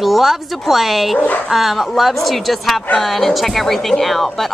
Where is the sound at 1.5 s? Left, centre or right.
Centre.